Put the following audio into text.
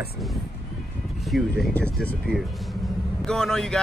Huge, and he just disappeared. What's going on, you guys?